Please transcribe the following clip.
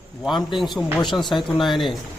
Vomitings, motions అవుతున్నాయని.